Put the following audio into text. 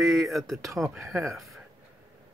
At the top half.